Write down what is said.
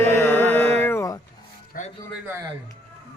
સાહેબ, તું લઈ લો અહીંયા.